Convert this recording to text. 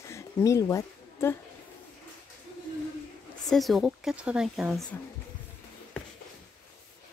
1000 watts, 16,95 €.